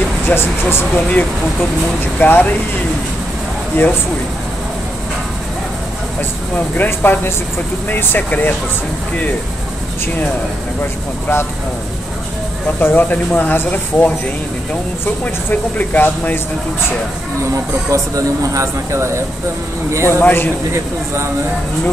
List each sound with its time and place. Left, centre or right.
0.3 s speech: left
2.1 s speech: left
3.8 s speech: left
6.5 s speech: left
12.8 s speech: left
17.9 s speech: right
20.1 s speech: left